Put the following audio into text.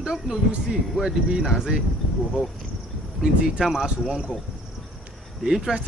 Na use word bi na adze wɔ hɔ nti time aso wɔnkɔ. The interesting.